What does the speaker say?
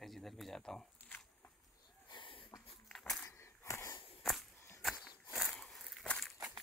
जिधर भी जाता हूँ।